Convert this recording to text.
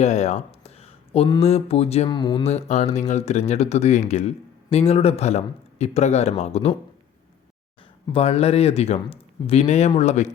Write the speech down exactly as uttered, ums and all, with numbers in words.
ഒന്ന് പൂജ്യം മൂന്ന് ആണ് നിങ്ങൾ തിരഞ്ഞെടുത്തത് എങ്കിൽ നിങ്ങളുടെ ഫലം ഇപ്രകാരമാകുന്നു. വളരെയധികം വിനയമുള്ള വ്യക്തി.